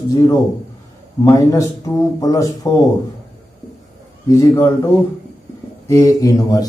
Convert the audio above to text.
0 minus 2 plus 4 is equal to A inverse.